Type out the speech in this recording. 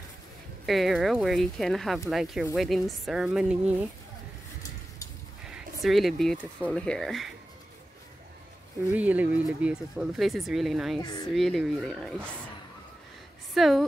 area where you can have like your wedding ceremony. It's really beautiful here. Really, really beautiful. The place is really nice. Really, really nice. So